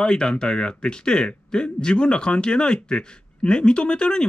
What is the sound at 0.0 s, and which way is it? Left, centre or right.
A man's voice, left.